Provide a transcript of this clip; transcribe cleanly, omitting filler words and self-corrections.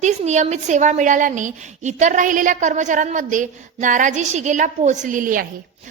तीच नियमित सेवा मिळाल्याने इतर राहिलेल्या कर्मचाऱ्यांमध्ये नाराजी शिगेला पोहोचलेली आहे.